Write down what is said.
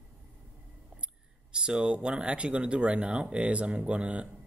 So what I'm actually going to do right now is I'm going to